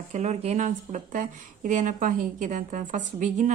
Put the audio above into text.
ಕೆಲವ್ರಿಗೆ ಏನು ಅನ್ಸ್ಬಿಡುತ್ತೆ, ಇದೇನಪ್ಪ ಹೀಗಿದೆ ಅಂತ. First beginner.